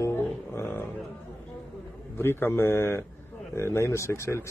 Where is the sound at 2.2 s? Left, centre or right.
Left.